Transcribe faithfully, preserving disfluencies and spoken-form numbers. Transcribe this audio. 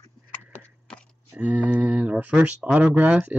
And our first autograph